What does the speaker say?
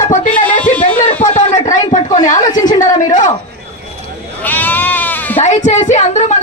పొద్దున్నే లేచి బెంగళూరు పోతా ఉండే ట్రైన్ పట్టుకొని ఆలోచించిండారా మీరు? దయచేసి అందరూ మన.